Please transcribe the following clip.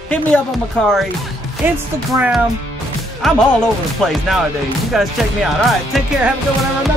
Hit me up on Mercari, Instagram. I'm all over the place nowadays. You guys check me out. All right, take care. Have a good one. And remember,